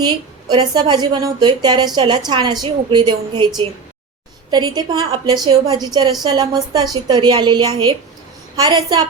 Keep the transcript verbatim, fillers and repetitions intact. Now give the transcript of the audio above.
ही रस्सा भाजी बनवतोय त्या रश्श्याला छान अशी उकळी देऊन घ्यायची. तर इथे पहा, आपल्या शेवभाजीच्या रश्श्याला मस्त अशी तरी आलेली आहे. हा रस्सा.